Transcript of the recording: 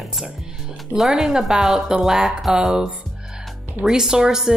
Learning about the lack of resources.